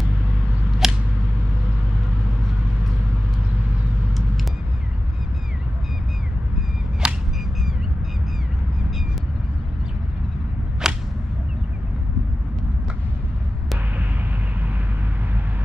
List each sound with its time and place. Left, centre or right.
0.8 s a sound: centre
7.0 s whip: centre
10.8 s whip: centre